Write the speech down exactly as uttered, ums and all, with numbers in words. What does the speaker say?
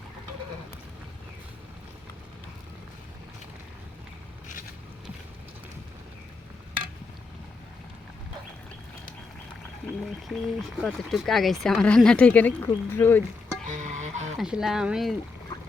দেখি কতটুকু আগাইছে আমার রান্নাটা। এখানে খুব রোদ। আসলে আমি।